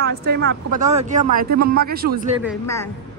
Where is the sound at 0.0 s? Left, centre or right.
Right.